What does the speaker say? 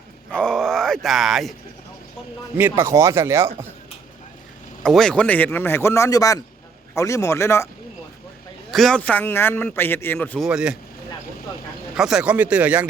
โอ้ย ตาย มีดปะขอซะแล้ว เอาไว้คนได้เฮ็ดมันให้คนนอนอยู่บ้าน เอารีโมทเลยเนาะ คือเฮาสั่งงานมันไปเฮ็ดเองโลดสูว่าสิ เฮาใส่คอมพิวเตอร์อย่าง